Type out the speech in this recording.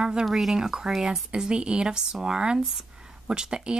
Of the reading, Aquarius, is the Eight of Swords, which the Eight